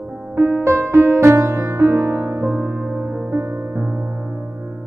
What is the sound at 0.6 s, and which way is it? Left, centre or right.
Music, right.